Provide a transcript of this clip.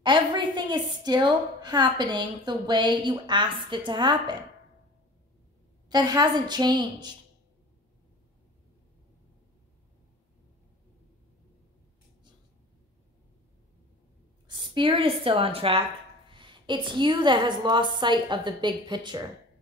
Everything is still happening the way you asked it to happen. That hasn't changed. Spirit is still on track. It's you that has lost sight of the big picture.